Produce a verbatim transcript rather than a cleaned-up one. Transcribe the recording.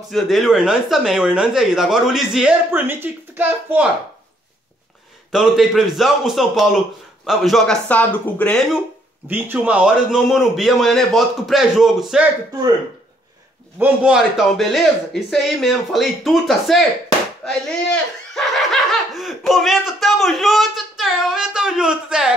Precisa dele, o Hernandes também, o Hernandes é ídolo. Agora o Liziero, por mim, tinha que ficar fora. Então não tem previsão. O São Paulo joga sábado com o Grêmio, vinte e uma horas no Morumbi. Amanhã né, volta com o pré-jogo, certo, turma? Vambora então, beleza? Isso aí mesmo, falei tudo, tá certo? Valeu! Momento, tamo junto, turma! Momento, tamo junto, certo?